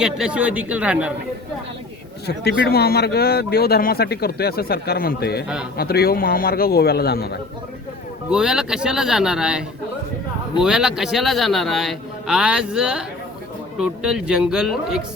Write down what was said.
घेतल्याशिवाय देखील राहणार नाही. शक्तीपीठ महामार्ग देवधर्मासाठी करतोय असं सरकार म्हणतंय, मात्र ह्यो महामार्ग गोव्याला जाणार आहे. गोव्याला कशाला जाणार आहे? गोव्याला कशाला जाणार आहे? आज टोटल जंगल एक.